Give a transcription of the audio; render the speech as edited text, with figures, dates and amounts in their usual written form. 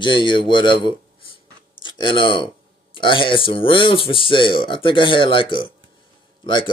Virginia, whatever. And I had some rims for sale. I think I had like a